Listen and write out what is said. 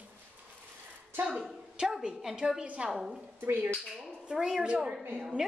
Toby. Toby. And Toby is how old? 3 years old. 3 years old. Neutered male.